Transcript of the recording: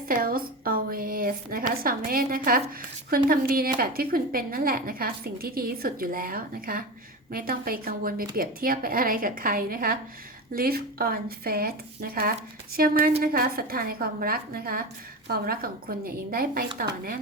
Self always นะคะชาวเมษนะคะ คุณทำดีในแบบที่คุณเป็นนั่นแหละนะคะ สิ่งที่ดีที่สุดอยู่แล้วนะคะ ไม่ต้องไปกังวลไปเปรียบเทียบไปอะไรกับใครนะคะ Live on faith นะคะ เชื่อมั่นนะคะศรัทธาในความรักนะคะ ความรักของคุณเนี่ยยังได้ไปต่อแน่